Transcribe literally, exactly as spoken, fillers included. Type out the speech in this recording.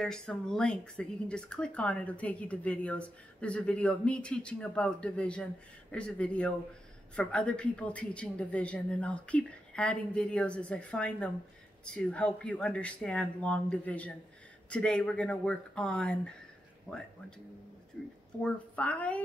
There's some links that you can just click on. It'll take you to videos. There's a video of me teaching about division. There's a video from other people teaching division, and I'll keep adding videos as I find them to help you understand long division. Today we're gonna work on what, one, two, three, four, five.